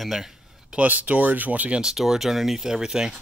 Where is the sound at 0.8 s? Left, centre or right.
Right.